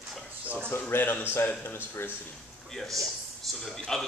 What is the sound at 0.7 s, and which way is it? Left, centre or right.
A man's voice, left.